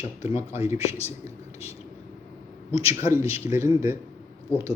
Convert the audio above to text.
Yaptırmak ayrı bir şey sevgili kardeşlerim. Bu çıkar ilişkilerini de ortadan